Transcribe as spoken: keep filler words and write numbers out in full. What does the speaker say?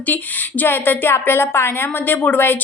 जी आहे तर ती आपल्याला पाण्यामध्ये बुडवायची.